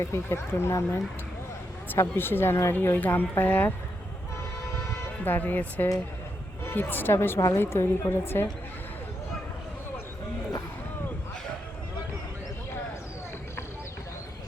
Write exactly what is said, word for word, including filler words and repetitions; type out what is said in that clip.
Cricket tournament ছাব্বিশে জানুয়ারি। ওই umpire দাঁড়িয়েছে। পিচটা বেশ ভালোই তৈরি করেছে।